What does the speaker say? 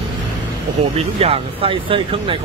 โอ้โห มีทุกอย่างไส้เส้ยเครื่องใน